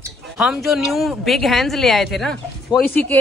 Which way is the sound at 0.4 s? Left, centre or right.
Centre.